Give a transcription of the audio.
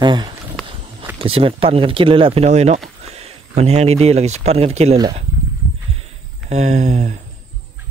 ກໍຊິແມ່ນປັນກັນກິນເລີຍແຫຼະພີ່ນ້ອງເອີຍເນາະ. ມັນແຫ້ງດີໆ ແລ້ວກໍຊິປັນກັນກິນເລີຍແຫຼະ.